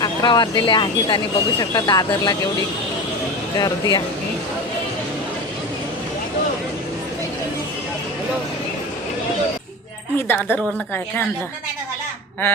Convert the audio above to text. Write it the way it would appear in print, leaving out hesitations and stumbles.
11 वाजलेले आहेत आणि बघू शकता दादरला केवढी गर्दी आहे. मी दादरवरनं काय काय आणलं.